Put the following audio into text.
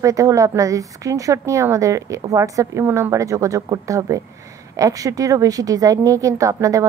পেতে হলে আপনাদের স্ক্রিনশট নিয়ে আমাদের হোয়াটসঅ্যাপ ইমো নাম্বারে যোগাযোগ করতে হবে। 100টিরও বেশি ডিজাইন নিয়ে কিন্তু আপনাদের।